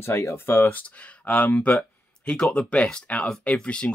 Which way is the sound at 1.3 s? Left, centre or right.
Left.